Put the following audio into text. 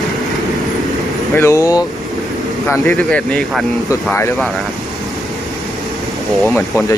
ไม่รู้ คันที่ 11นี่คันสุดท้ายหรือเปล่านะครับ โอ้โห เหมือนคนจะ